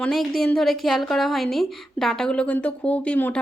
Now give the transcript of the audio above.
অনেক দিন ধরে খেয়াল করা হয়নি, ডাঁটাগুলো কিন্তু খুবই মোটা।